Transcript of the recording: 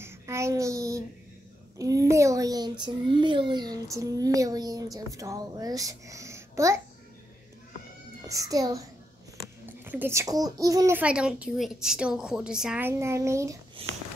I need millions and millions and millions of dollars. But still, I think it's cool. Even if I don't do it, it's still a cool design that I made.